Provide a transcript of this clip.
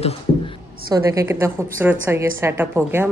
सो देखें कितना खूबसूरत सा ये सेटअप हो गया।